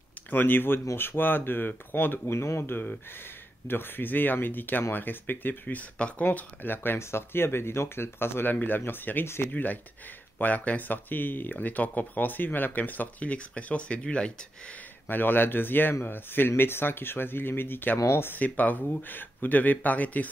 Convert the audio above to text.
Au niveau de mon choix de prendre ou non de refuser un médicament et respecter plus. Par contre, elle a quand même sorti, ah ben dis donc, l'alprazolam et la miansérine, c'est du light. Bon, elle a quand même sorti, en étant compréhensive, mais elle a quand même sorti l'expression c'est du light. Mais alors la deuxième, c'est le médecin qui choisit les médicaments, c'est pas vous. Vous devez pas arrêter.